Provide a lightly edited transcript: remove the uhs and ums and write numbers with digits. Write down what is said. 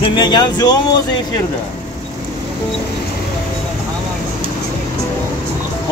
Deganingiz yo'qmi o'zi efirda?